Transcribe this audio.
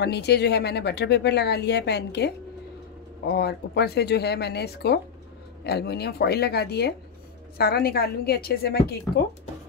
और नीचे जो है मैंने बटर पेपर लगा लिया है पैन के, और ऊपर से जो है मैंने इसको एल्युमिनियम फॉइल लगा दी है। सारा निकाल लूँगी अच्छे से मैं केक को।